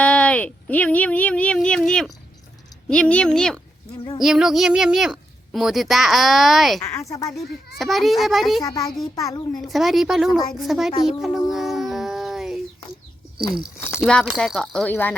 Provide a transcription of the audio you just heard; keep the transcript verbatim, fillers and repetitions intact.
ยยิ้มยิ้มยิ้มยิ้มยิ้มยิ้ม ยิ้มยิ้มยิ้ม ยิ้มดู ยิ้มลูกยิ้มยิ้มยิ้มหมูติตาเอ้ย อ่ะสบายดีพี่ สบายดีสบายดี สบายดีป้าลุงนะลูก สบายดีป้าลุงลูกสบายดีป้าลุงเอ้ย อืมอีวาไปใส่เกาะเอออีวา